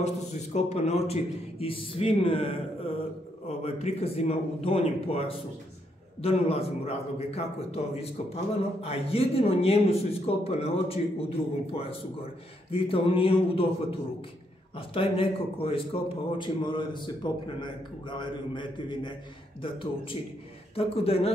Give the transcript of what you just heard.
Što su iskopane oči i svim prikazima u donjem pojasu, da ne ulazim u razloge kako je to iskopavano, a jedino njemu su iskopane oči u drugom pojasu gore. Vidite, on nije u dohvatu ruke. A taj neko ko je iskopao oči morao je da se popne na neku galeriju Medivine da to učini. Tako da je